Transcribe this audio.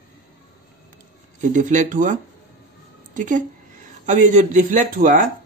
ये डिफ्लेक्ट हुआ, ठीक है। अब ये जो डिफ्लेक्ट हुआ।